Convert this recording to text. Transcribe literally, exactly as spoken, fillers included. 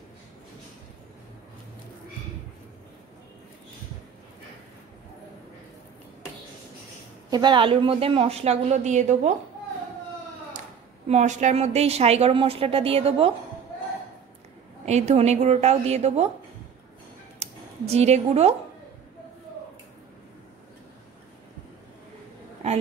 এবার আলুর মধ্যে মশলাগুলো দিয়ে দেবো। মশলার মধ্যে এই সাই গরম মশলাটা দিয়ে দেবো, এই ধনে গুঁড়োটাও দিয়ে দেবো, জিরে গুঁড়ো।